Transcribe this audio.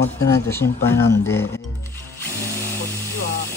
ってないと心配なんで、こっちは。